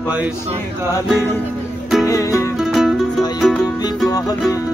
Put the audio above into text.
পাইছি গালি যাইব বিফলে।